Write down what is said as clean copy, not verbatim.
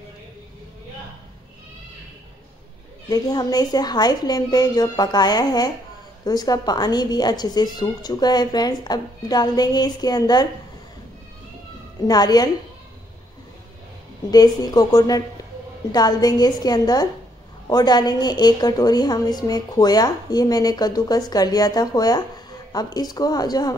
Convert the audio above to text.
देखिए हमने इसे हाई फ्लेम पे जो पकाया है तो इसका पानी भी अच्छे से सूख चुका है फ्रेंड्स। अब डाल देंगे इसके अंदर नारियल, देसी कोकोनट डाल देंगे इसके अंदर और डालेंगे एक कटोरी हम इसमें खोया। ये मैंने कद्दूकस कर लिया था खोया। अब इसको जो हम